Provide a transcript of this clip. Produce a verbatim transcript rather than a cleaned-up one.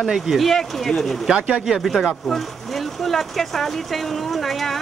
नहीं किए? किए किए। क्या क्या किया अभी तक आपको? बिल्कुल, बिल्कुल अच्छे साली से उन्होंने नया।